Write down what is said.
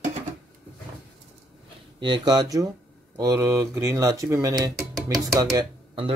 ये काजू और ग्रीन इलायची भी मैंने मिक्स करके अंदर।